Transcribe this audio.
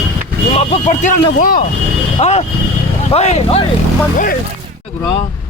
ನಿಮ್ಮ ಹಬ್ಬಕ್ಕೆ ಬರ್ತೀರಾ ನಾವು? ಗುರು.